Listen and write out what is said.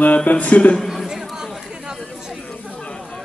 Ben Schutten.